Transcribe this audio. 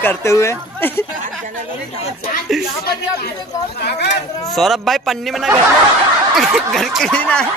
करते हुए। सौरभ भाई पन्नी में ना घर के लिए ना।